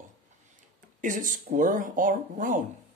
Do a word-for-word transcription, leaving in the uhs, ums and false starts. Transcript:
Is it square or round?